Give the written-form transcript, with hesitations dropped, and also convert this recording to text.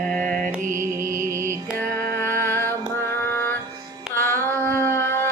రి గ మ ప.